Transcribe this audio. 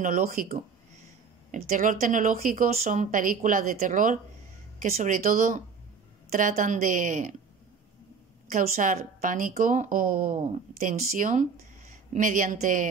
Tecnológico. El terror tecnológico son películas de terror que sobre todo tratan de causar pánico o tensión mediante